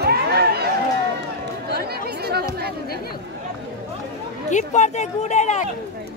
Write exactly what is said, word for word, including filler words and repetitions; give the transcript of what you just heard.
किपर चाहिँ गुडै।